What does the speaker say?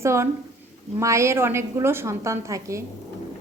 মায়ের অনেকগুলো সন্তান থাকে।